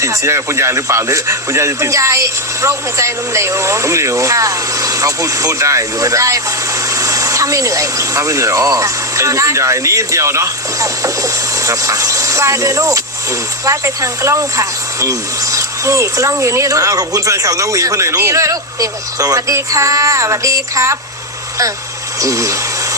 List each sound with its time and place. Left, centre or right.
0.0 s speech: right
22.2 s speech: right